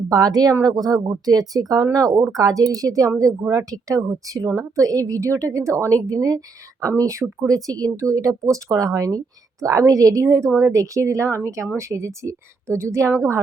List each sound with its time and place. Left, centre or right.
0.1 s a woman's voice: right
6.8 s speech: right
7.4 s a woman's voice: right
9.6 s a woman's voice: right